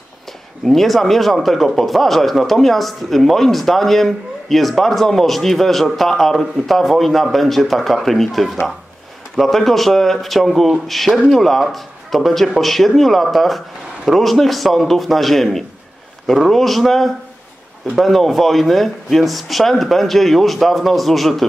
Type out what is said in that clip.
Nie zamierzam tego podważać, natomiast moim zdaniem jest bardzo możliwe, że ta wojna będzie taka prymitywna. Dlatego, że w ciągu 7 lat, to będzie po 7 latach różnych sądów na ziemi. Różne będą wojny, więc sprzęt będzie już dawno zużyty.